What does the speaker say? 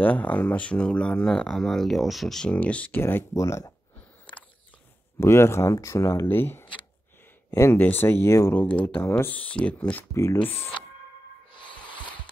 Almashinuvlarni amalga oshirishingiz kerak bo'ladi. Bu yer ham tushunarli. Endi esa yevroga o'tamiz. 70 plus.